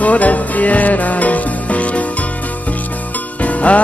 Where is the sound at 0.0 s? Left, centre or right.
Left.